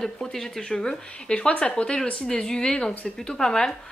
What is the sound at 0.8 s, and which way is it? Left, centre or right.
Speech, left.